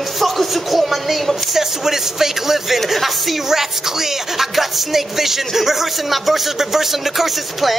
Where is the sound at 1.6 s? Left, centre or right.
Centre.